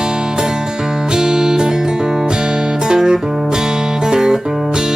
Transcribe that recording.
(no speech)